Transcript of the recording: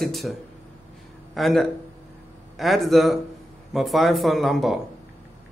It and add the mobile phone number.